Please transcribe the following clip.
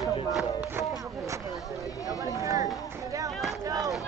Nobody hurt. Two down, let's go.